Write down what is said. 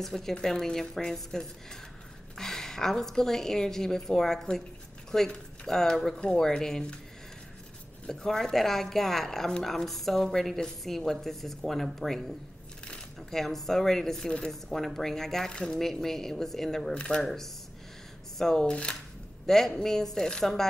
With your family and your friends, because I was pulling energy before I click record, and the card that I got, I'm so ready to see what this is going to bring. Okay, I'm so ready to see what this is going to bring. I got commitment. It was in the reverse. So that means that somebody